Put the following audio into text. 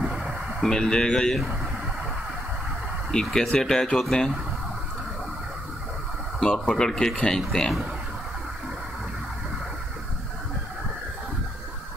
मिल जाएगा। ये कैसे अटैच होते हैं और पकड़ के खींचते हैं।